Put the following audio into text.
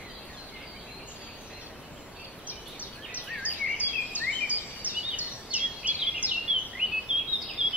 (no speech)